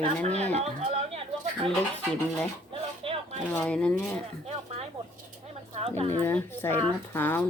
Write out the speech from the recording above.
นะเนี่ย ไม่ได้ชิมเลย อร่อยนะเนี่ย เนื้อใส่มะพร้าว